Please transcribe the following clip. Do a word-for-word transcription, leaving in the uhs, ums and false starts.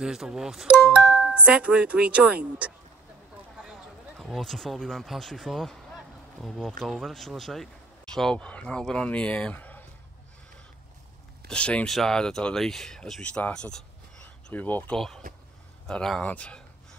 There's the waterfall. Set route rejoined. The waterfall we went past before, or walked over it, shall I say. So now we're on the um, the same side of the lake as we started. So we walked up, around.